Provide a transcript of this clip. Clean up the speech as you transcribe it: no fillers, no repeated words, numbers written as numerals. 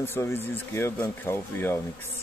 So wie es gehört, dann kaufe ich auch nichts.